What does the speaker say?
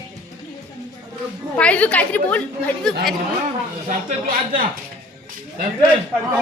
भाई, तू काहीतरी बोल. भाई, तू काहीतरी बोल. सांगतोय, तू आज जा. सांगतोय.